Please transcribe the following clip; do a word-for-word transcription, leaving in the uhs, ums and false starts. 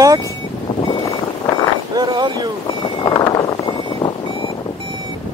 Where are you?